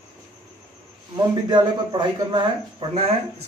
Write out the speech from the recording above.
मम विद्यालय पर पढ़ाई करना है, पढ़ना है।